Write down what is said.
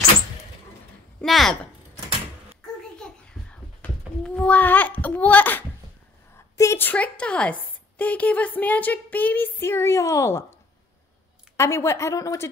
Nev. What? What? They tricked us. They gave us magic baby cereal. I mean, what? I don't know what to